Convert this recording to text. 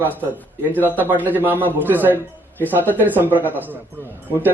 असतात. यांचे दत्ता पाटलाचे मामा भोसले साहेब हे सातत्याने संपर्कात असतात. म्हणून.